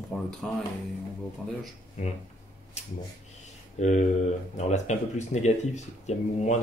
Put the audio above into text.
On prend le train et on va au Camp des Loges. Bon. Alors l'aspect un peu plus négatif, c'est qu'il y a moins